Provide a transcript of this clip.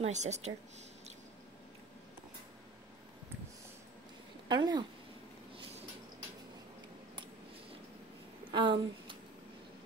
My sister. I don't know.